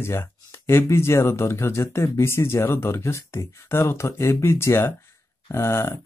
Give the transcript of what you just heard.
ଜ୍ୟା। AB ଜ୍ୟାର ଦୈର୍ଘ୍ୟ ଯେତେ, BC ଜ୍ୟାର ଦୈର୍ଘ୍ୟ ସେତିକି। ତାର ଅର୍ଥ AB ଜ୍ୟା।